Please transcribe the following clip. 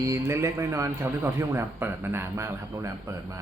เล็กๆน้อยๆครับด้วยความที่โรงแรมเปิดมานานมากแล้วครับโรงแรมเปิดมา